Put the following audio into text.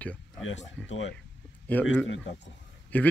Jeste, to je uistinu tako. I.